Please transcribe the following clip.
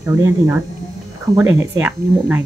Đầu đen thì nó không có để lại sẹo, nhưng mụn này.